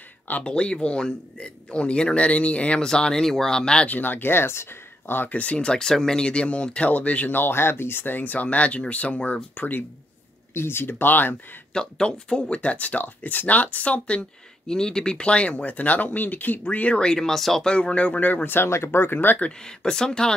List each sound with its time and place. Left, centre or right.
0.4 s a man's voice: centre
2.8 s speech: centre
3.8 s speech: left
5.4 s a man's voice: left
7.3 s speech: left
10.5 s speech: left
11.7 s speech: centre
12.5 s a man's voice: left
14.7 s a man's voice: centre; by 16.6 s left
16.6 s a man's voice: left
17.0 s speech: centre
17.6 s a man's voice: centre; by 18.7 s left
18.7 s speech: left
19.6 s speech: centre